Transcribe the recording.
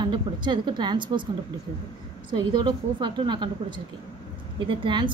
கண்டுபிடிச்சி அதுக்கு டிரான்ஸ்போஸ் கண்டுபிடிக்கிறது. ஸோ இதோட கோஃபேக்டர் நான் கண்டுபிடிச்சிருக்கேன். இதை.